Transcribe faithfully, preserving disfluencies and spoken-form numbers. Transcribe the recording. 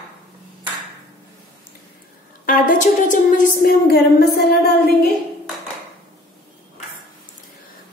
आधा छोटा चम्मच इसमें हम गरम मसाला डाल देंगे।